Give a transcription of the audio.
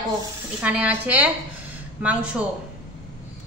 এখানে আছে মাংস।